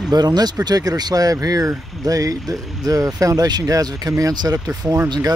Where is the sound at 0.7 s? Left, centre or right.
Right.